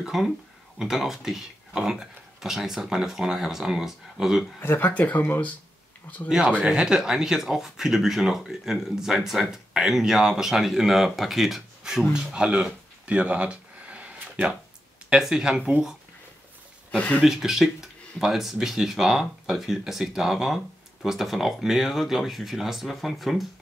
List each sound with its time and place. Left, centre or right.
0.0 s speech: centre
4.6 s speech: left
6.2 s speech: centre
12.1 s a sound: centre
15.0 s speech: centre
16.9 s speech: centre
17.2 s speech: centre